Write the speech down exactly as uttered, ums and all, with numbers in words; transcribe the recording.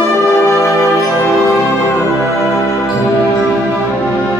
(no speech)